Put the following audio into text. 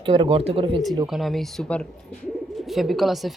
একেবারে গর্ত করে ফেলছিল। ওখানে আমি সুপার ফেভিকল আছে।